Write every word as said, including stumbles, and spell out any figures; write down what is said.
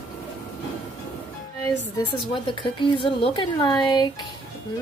Guys, this is what the cookies are looking like.